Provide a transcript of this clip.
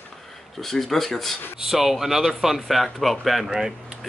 Just these biscuits. So another fun fact about Ben, right?